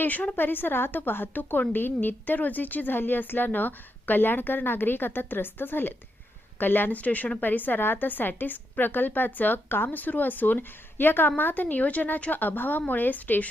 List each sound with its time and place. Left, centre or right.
0.0 s a woman's voice: left
6.9 s a woman's voice: left